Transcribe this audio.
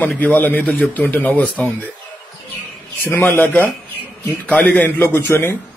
మనకి ఇవాళ నీతులు చెప్తూ ఉంటే నవ్వు వస్తా ఉంది. సినిమా లేక ఖాళీగా ఇంట్లో కూర్చొని.